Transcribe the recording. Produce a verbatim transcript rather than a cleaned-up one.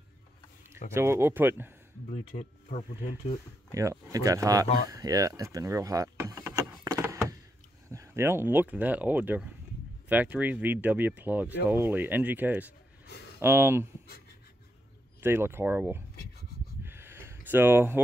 Okay. So we'll, we'll put blue tint, purple tint to it. Yeah, it got hot. hot. Yeah, it's been real hot. They don't look that old. They're factory V W plugs. Yep. Holy N G Ks. Um, they look horrible. So we'll